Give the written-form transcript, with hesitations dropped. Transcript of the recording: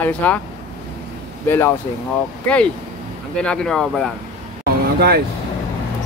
Tayo sa bell housing. Okay. Antayin natin mga kababayan. Mga guys.